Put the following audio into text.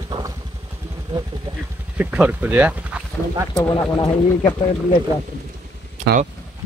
ଘରକୁ ଯିବା। ବାଟ ବଣା ବଣା ହେଇ କେତେ ଲେଟ୍ ଆସୁଛି। ହଉ।